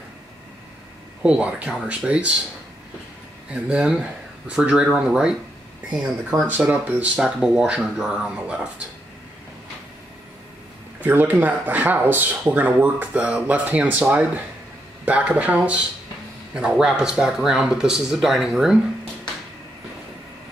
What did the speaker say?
Whole lot of counter space. And then refrigerator on the right, and the current setup is stackable washer and dryer on the left. If you're looking at the house, we're going to work the left-hand side, back of the house, and I'll wrap us back around, but this is the dining room.